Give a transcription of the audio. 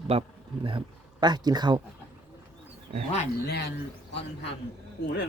บับนะครับไปกินข้าว ว่าอยู่แลนตอนทำกูเลย